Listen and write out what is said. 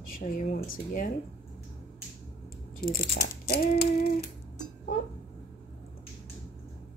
Show you once again. Do the top there. Oh.